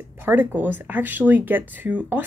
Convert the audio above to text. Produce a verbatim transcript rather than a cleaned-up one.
Particles actually get to